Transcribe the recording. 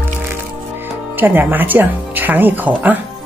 蘸点麻酱尝一口啊。